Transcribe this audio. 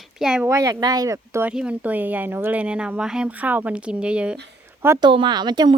พี่ไอบอกว่าอยากได้แบบตัวที่มันตัวใหญ่ๆหนูก็เลยแนะนำว่าให้ข้าวมันกินเยอะๆเพราะโตมามันจะเหมือน